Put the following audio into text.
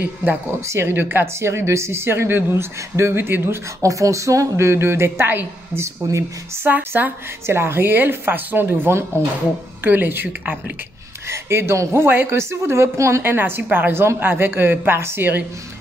D'accord, série de 4, série de 6, série de 12, de 8 et 12, en fonction des tailles disponibles. Ça, c'est la réelle façon de vendre en gros que les Turcs appliquent. Et donc, vous voyez que si vous devez prendre un article, par exemple, avec par série,